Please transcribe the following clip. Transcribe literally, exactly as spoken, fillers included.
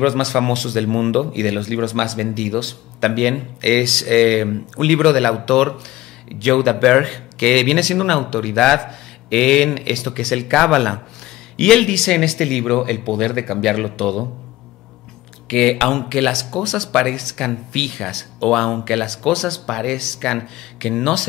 Más famosos del mundo y de los libros más vendidos. También es eh, un libro del autor Yehuda Berg, que viene siendo una autoridad en esto que es el Cábala. Y él dice en este libro, El poder de cambiarlo todo, que aunque las cosas parezcan fijas o aunque las cosas parezcan que no se